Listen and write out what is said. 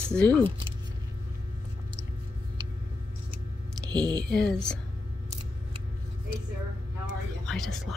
Zoo. He is. Hey, sir. How are you? I just